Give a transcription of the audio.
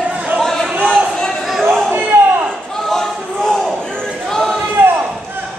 Watch the roll! Watch the roll! Watch the roll! Here it comes!